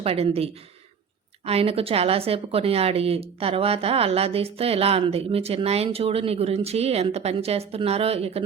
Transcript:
పడింది. ఆయనకు చాలాసేపు కొనియాడి తర్వాత అల్లాదీస్తో ఇలా అంది: మీ చిన్నాయన చూడు నీ గురించి ఎంత పని చేస్తున్నారో. ఇక.